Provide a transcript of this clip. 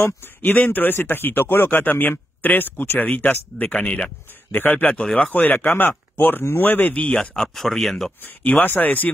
Y dentro de ese tajito coloca también 3 cucharaditas de canela. Deja el plato debajo de la cama por 9 días absorbiendo. Y vas a decir: